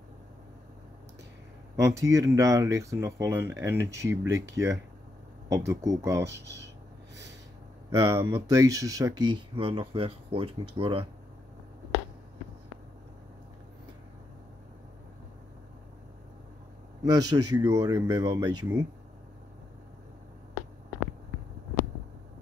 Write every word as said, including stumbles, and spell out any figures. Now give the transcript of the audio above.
Want hier en daar ligt er nog wel een energy blikje op de koelkast. Ja, Malteser zakkie wat nog weggegooid moet worden. Maar zoals jullie horen, ik ben wel een beetje moe.